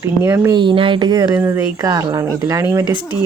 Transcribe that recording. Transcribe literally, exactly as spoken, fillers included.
പിന്നെ മെയിനായിട്ട് കയറുന്നത് ഈ കാറിലാണ്. ഇതിലാണെങ്കിൽ മറ്റേ സ്റ്റീ.